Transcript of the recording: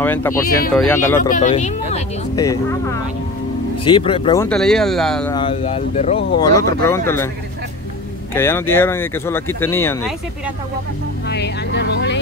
90% ya anda el otro todavía. Sí. Sí, pregúntale ahí al de rojo o al otro, pregúntale. Que ya nos dijeron que solo aquí tenían. A ese pirata guapo. Ay, al de rojo le